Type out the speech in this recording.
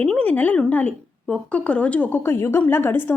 8 నెలలు ఉండాలి. ఒక్కొక్క రోజు ఒక్కొక్క యుగంలా గడుస్తోంది.